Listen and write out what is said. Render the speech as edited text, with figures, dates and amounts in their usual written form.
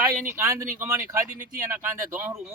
એની કાંધની કમાણી ખાધી નથી, એના કાંધે ધોહરું.